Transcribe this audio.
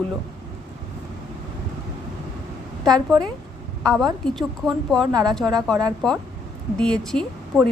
তারপরে আবার কিছুক্ষণ পর নাড়াচড়া করার পর দিয়েছি।